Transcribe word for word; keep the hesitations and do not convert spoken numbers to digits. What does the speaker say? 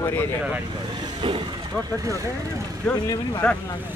तिनले पनि।